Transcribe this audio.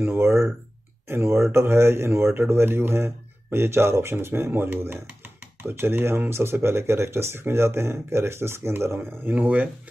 Inverter है, inverted value है, ये चार ऑप्शन इसमें मौजूद हैं। तो चलिए हम सबसे पहले कैरेक्टरिस्टिक्स में जाते हैं। कैरेक्टरिस्टिक्स के अंदर हम इन हुए।